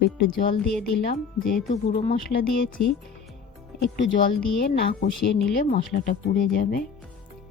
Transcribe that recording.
একটু জল দিয়ে দিলাম, যেহেতু গুঁড়ো মশলা দিয়েছি একটু জল দিয়ে না কষিয়ে নিলে মশলাটা পুড়ে যাবে।